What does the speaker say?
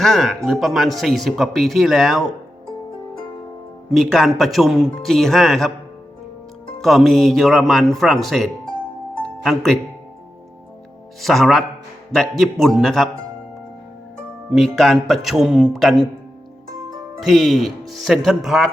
5 หรือประมาณ 40 กว่าปีที่แล้ว มีการประชุม G5 ครับ ก็มีเยอรมันฝรั่งเศส อังกฤษ สหรัฐและญี่ปุ่นนะครับ มีการประชุมกันที่เซ็นทรัลพาร์ค